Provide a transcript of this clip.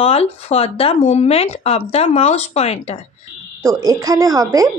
Call for the movement of the mouse pointer. তো এখানে হবে।